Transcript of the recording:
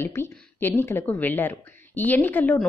కలిపి ఎన్నికలకు వెళ్లారు. ఈ ఎన్నికల్లో.